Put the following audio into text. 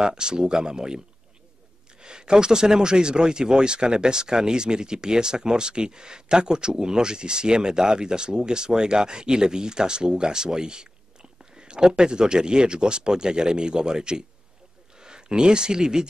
Slugama mojim. Kao što se ne može izbrojiti vojska nebeska, ni izmjeriti pijesak morski, tako ću umnožiti sjeme Davida sluge svojega i Levita sluga svojih. Opet dođe riječ Gospodnja Jeremiji govoreći: Nijesi li vidio